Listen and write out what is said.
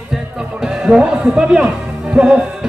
Laurent, c'est pas bien. Florence.